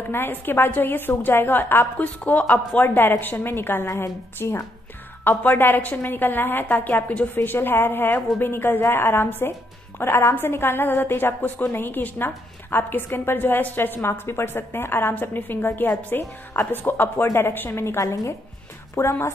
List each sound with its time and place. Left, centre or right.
0.1 s a woman's voice: left
2.8 s a woman's voice: left
5.4 s a woman's voice: left
10.9 s a woman's voice: left
11.1 s a woman's voice: left
19.0 s a woman's voice: left